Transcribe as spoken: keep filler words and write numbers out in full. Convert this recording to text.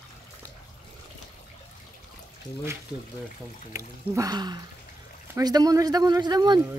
They like to there something. Wow. Where's the moon? Where's the moon? Where's the moon?